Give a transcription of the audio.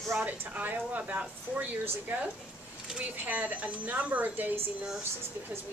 Brought it to Iowa about 4 years ago. We've had a number of Daisy nurses because we